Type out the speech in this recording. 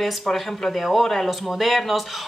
Por ejemplo, de ahora, los modernos.